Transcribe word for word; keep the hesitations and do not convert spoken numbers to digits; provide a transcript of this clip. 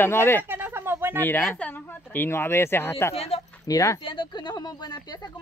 No a ver. Que no somos buena Mira. Pieza nosotras. Y no a veces hasta. Diciendo, mira. Diciendo que no somos buena pieza.